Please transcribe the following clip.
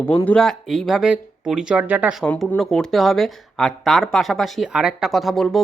বন্ধুরা, এইভাবে পরিচর্যাটা সম্পূর্ণ করতে হবে। আর তার পাশাপাশি আরেকটা কথা বলবো।